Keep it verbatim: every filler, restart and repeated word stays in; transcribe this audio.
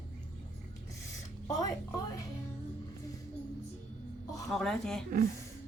โอ้ยโอ้ย ออกแล้วเจ๊ อืม